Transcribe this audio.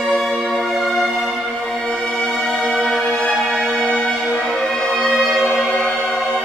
(no speech)